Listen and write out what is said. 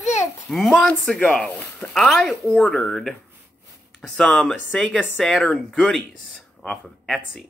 Months ago, I ordered some Sega Saturn goodies off of Etsy.